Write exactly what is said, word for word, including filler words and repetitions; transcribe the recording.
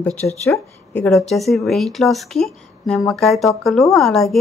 కనిపించవచ్చు. ఇక్కడ వచ్చేసి వెయిట్ లాస్ కి నిమ్మకాయ తొక్కలు అలాగే.